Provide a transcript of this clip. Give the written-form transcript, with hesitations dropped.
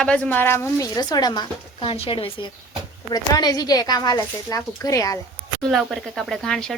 આ બાજુ મારા મમ્મી રસોડામાં ઘાણ શેડવે છે. આપણે ત્રણેય જગ્યાએ કામ હાલે છે, એટલે આખું ઘરે હાલે. ચૂલા ઉપર કંઈક આપણે ઘાણ.